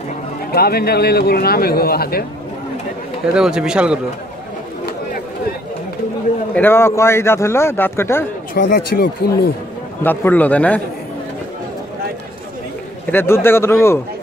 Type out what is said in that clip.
এটা বলছে বিশাল গরু। এটা বাবা কয় দাঁত হলো? দাঁত কয়টা? 6 দাঁত ছিল, পড়লো। দাঁত পড়লো তাই না? এটা দুধ দেয় কতটুকু?